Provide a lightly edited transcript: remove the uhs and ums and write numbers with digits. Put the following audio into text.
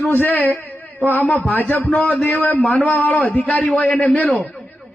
છે તો આમાં ભાજપનો દેવ માનવા વાળો અધિકારી હોય એને મેલો.